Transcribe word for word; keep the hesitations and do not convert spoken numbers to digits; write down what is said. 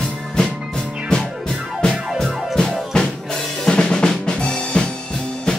(no speech)